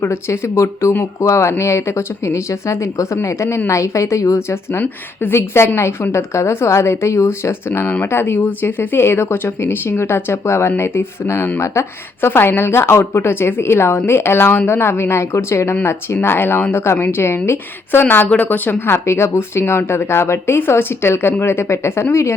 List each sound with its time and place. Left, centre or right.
0.0 s a woman's voice: left
7.7 s a woman's voice: left
11.6 s a woman's voice: left
18.3 s speech: left
19.0 s a woman's voice: left